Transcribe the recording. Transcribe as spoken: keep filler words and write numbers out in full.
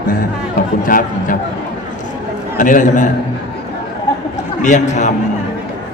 นะฮะขอบคุณครับขอบคุณครับ อันนี้อะไรใช่ไหม เมี่ยงคำ